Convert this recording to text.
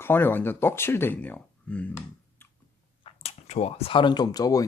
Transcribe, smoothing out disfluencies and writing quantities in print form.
카운이 완전 떡칠돼 있네요. 좋아. 살은 좀 쪄 보이네.